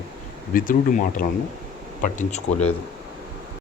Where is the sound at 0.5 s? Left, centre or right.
Left.